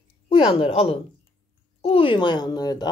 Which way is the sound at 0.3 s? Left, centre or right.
Left.